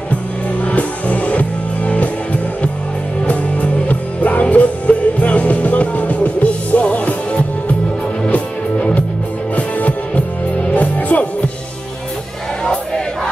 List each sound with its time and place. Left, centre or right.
0.7 s music: left
8.7 s music: left